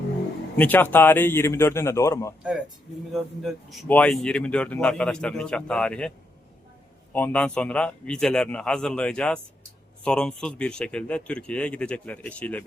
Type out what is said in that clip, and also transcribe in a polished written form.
Nikah tarihi 24'ünde, doğru mu? Evet, 24'ünde düşünüyoruz. Bu ayın 24'ünde Bu ayın arkadaşlar nikah 24'ünde. tarihi. Ondan sonra vizelerini hazırlayacağız. Sorunsuz bir şekilde Türkiye'ye gidecekler eşiyle.